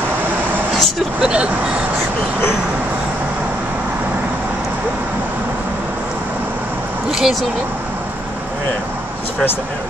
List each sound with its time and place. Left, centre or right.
1.2 s speech: centre
7.1 s speech: centre